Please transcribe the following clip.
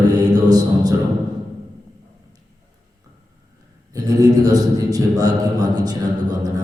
5వ సంవత్సరం నిన్ను రీతిగా స్తుతించే భాగ్యం మాకు ఇచ్చినందుకు వందనాలు.